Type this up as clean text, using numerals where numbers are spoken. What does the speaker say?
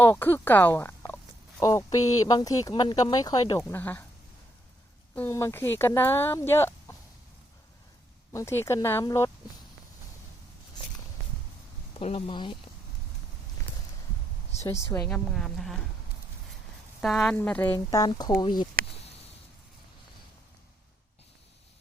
ออกคือเก่าอ่ะ ออกปีบางทีมันก็ไม่ค่อยดกนะคะ บางทีก็น้ำเยอะ บางทีก็น้ำลด ผลไม้ สวยๆ งามๆ นะคะ ต้านมะเร็ง ต้านโควิด